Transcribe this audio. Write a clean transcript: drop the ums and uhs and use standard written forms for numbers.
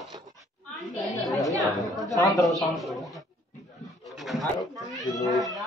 शांत रहो, शांत रहो।